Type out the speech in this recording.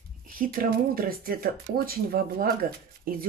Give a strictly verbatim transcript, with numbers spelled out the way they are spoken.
Хитромудрость — это очень во благо идет.